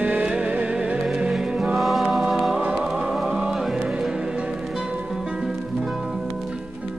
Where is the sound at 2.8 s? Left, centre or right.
Centre.